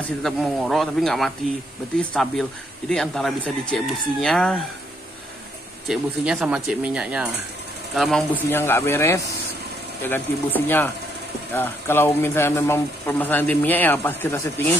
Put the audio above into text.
Masih tetap mengorok tapi nggak mati, berarti stabil. Jadi antara bisa dicek businya sama cek minyaknya. Kalau memang businya nggak beres, ya ganti businya. Ya, kalau misalnya memang permasalahan di minyak ya pas kita settingin.